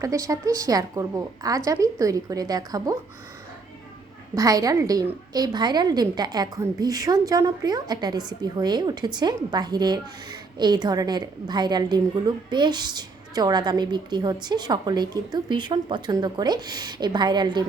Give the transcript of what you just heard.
আপনাদের সাথে শেয়ার করব। আজ আমি তৈরি করে দেখাবো ভাইরাল ডিম। এই ভাইরাল ডিমটা এখন ভীষণ জনপ্রিয় একটা রেসিপি হয়ে উঠেছে। বাহিরের এই ধরনের ভাইরাল ডিমগুলো বেশ চড়া দামে বিক্রি হচ্ছে, সকলেই কিন্তু ভীষণ পছন্দ করে এই ভাইরাল ডিম।